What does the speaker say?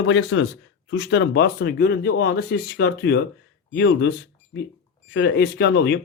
Yapacaksınız. Tuşların bastığını görün diye o anda ses çıkartıyor. Yıldız bir şöyle eski alayım.